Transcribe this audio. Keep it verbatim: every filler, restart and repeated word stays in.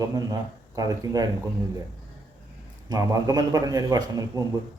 എന്ന കഥയ്ക്കും കാര്യങ്ങൾക്കൊന്നുമില്ല. മാമാങ്കം എന്ന് പറഞ്ഞാൽ വർഷങ്ങൾക്ക് മുമ്പ്.